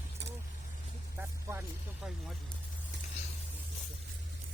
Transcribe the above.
ตัดฟันต้องค่อยหัวดี